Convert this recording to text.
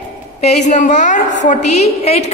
Page number 48.